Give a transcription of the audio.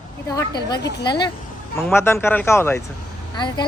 तिथं हॉटेल बघितलं ना. मग मतदान करायला का जायचं? आता.